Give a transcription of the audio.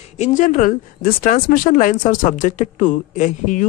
In general, these transmission lines are subjected to a huge